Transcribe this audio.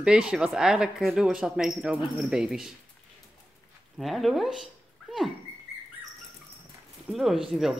Beestje wat eigenlijk Louis had meegenomen voor de baby's. Hè, Louis? Ja. Louis die wilde.